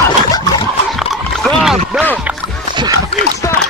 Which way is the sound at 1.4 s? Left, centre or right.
Centre.